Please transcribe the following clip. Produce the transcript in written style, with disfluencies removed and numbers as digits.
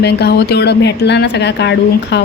का हो तेवढं भेटला ना सगळा काढून खाऊ.